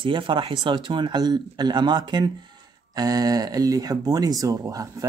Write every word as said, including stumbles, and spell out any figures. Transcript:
فراح يصوتون على الأماكن آه، اللي يحبون يزوروها.